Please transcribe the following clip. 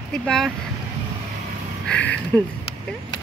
Diba?